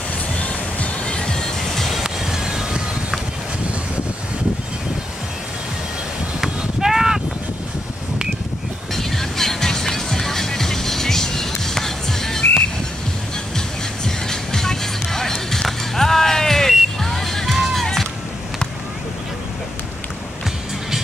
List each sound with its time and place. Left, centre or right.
0.4 s music: left; by 2.0 s centre
2.0 s vehicle: centre
6.4 s clip-clop: centre
8.9 s music: centre
14.0 s music: centre